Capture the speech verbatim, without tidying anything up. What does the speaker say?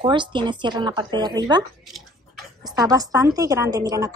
Kors, tiene cierre en la parte de arriba. Está bastante grande, miren.